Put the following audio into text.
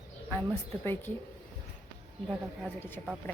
आणि मस्तपैकी बघा बाजरीच्या पापड्या.